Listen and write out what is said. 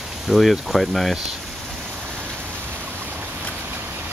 Really is quite nice.